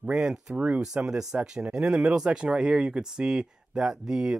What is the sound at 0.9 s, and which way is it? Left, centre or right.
Speech, centre.